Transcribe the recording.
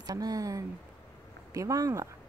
咱们别忘了。